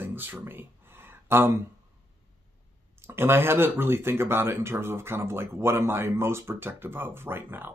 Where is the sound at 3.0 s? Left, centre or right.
Right.